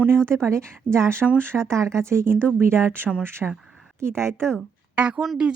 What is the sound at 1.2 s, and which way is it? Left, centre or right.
Speech, centre.